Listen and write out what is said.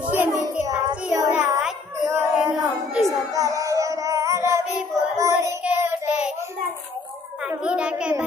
মিলে হাসি ওরা আত্মীয় এলো। সকালে ওরা রবি পূর্ব দিকে ওঠে, পাখি ডাকে।